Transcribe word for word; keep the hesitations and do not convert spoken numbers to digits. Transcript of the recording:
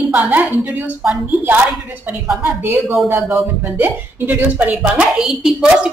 பண்ணிருப்பாங்க. இன்ட்ரோடியூஸ் பண்ணி யார் இன்ட்ரோடியூஸ் பண்ணிருப்பாங்கன்னா தேவ் கவுடா கவர்மெண்ட் வந்து இன்ட்ரோடியூஸ் பண்ணிருப்பாங்க. Eighty first.